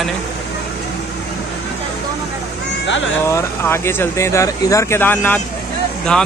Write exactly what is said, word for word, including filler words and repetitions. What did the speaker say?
और आगे चलते हैं इधर, इधर केदारनाथ धाम।